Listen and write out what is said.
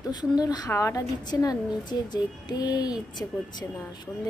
তো সুন্দর হাওয়াটা দিচ্ছে না, নিচে যেতেই ইচ্ছে করছে না। সন্ধে।